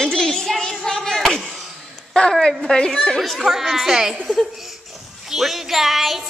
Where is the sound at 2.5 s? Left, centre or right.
Centre.